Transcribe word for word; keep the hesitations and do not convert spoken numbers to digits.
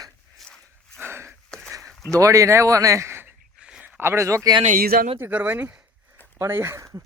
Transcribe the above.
દોડીને આવ્યો ને આપણે જો કે એને ઈજા નહોતી કરવાની, પણ.